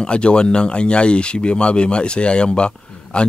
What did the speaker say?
Aje wannan an yaye shi, bai ma isa yayan ba. An.